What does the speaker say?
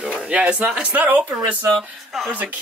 Yeah, it's not open, Rissa. There's a key.